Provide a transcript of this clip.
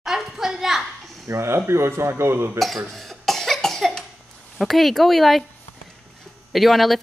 I have to put it up. You want it up or you just want to go a little bit first? Okay, go, Eli. Or do you want to lift